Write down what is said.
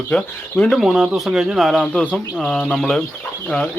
വീണ്ടും മൂന്നാമത്തെ ദിവസം കഴിഞ്ഞ് നാലാമത്തെ ദിവസം നമ്മൾ